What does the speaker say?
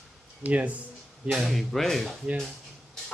Yes. Yeah. Hey, brave. Yeah.